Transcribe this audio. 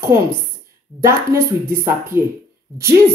comes, darkness will disappear. Jesus.